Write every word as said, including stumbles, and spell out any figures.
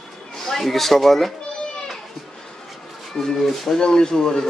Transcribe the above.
ये किसका बाल है? ये जंगली सुअर।